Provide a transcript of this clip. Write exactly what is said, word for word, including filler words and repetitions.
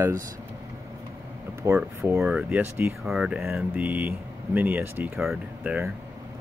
Has a port for the S D card and the mini S D card there.